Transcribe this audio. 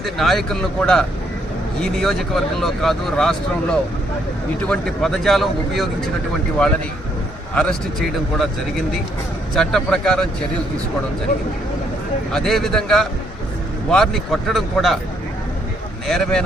నాయకులను కూడా ఈ నియోజకవర్గంలో కాదు, రాష్ట్రంలో ఇటువంటి పదజాలం ఉపయోగించినటువంటి వాళ్ళని అరెస్ట్ చేయడం కూడా జరిగింది. చట్ట ప్రకారం చర్యలు తీసుకోవడం జరిగింది. అదేవిధంగా వారిని కొట్టడం కూడా నేరమే.